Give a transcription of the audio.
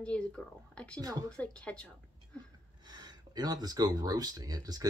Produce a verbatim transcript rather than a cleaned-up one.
Is a girl. Actually, no, it looks like ketchup. You don't have to just go roasting it just because.